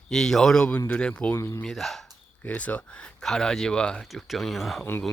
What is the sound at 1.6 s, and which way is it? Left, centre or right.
Speech, centre.